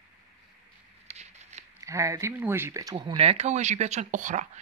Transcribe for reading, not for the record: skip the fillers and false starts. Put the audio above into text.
هذه من واجبات، وهناك واجبات أخرى.